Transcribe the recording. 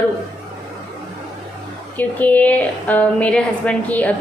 क्योंकि मेरे हस्बैंड की।